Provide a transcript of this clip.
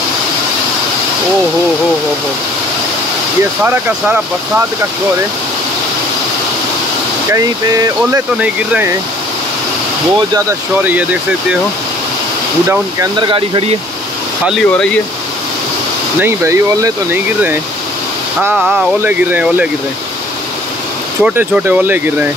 ओ हो हो हो हो, ये सारा का सारा बरसात का शोर है। कहीं पे ओले तो नहीं गिर रहे हैं, बहुत ज़्यादा शोर है। ये देख सकते हो गोडाउन के अंदर गाड़ी खड़ी है, खाली हो रही है। नहीं भाई ओले तो नहीं गिर रहे हैं। हाँ हाँ ओले गिर रहे हैं, ओले गिर रहे हैं, छोटे छोटे ओले गिर रहे हैं।